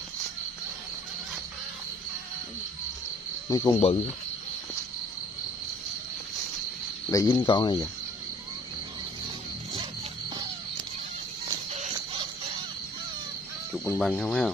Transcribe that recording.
Mấy con bự. Đây dính con này kìa. Chuột bành bành không thấy không?